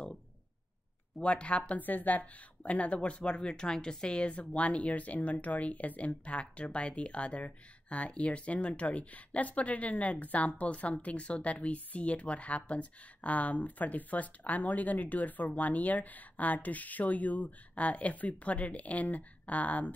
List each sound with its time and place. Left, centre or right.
1.2 s speech: left
1.7 s speech: left